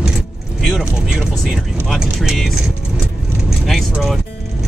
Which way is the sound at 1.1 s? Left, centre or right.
Centre.